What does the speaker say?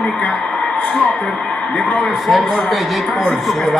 Slaughter de Brothers. Ese es el golpe de Jake Paul,